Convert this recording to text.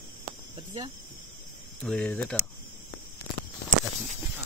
വീഴരുത് കേട്ടോ.